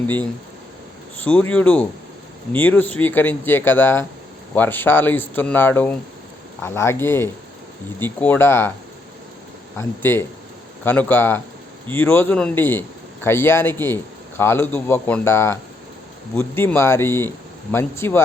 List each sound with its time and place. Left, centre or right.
1.2 s a man's voice: centre
9.7 s a man's voice: centre